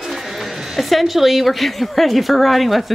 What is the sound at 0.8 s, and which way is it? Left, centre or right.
Speech, centre.